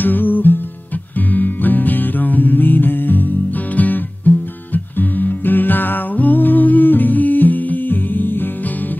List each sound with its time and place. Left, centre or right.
0.0 s music: left